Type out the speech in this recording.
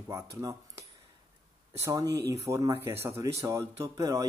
4, no? Sony informa che è stato risolto, però.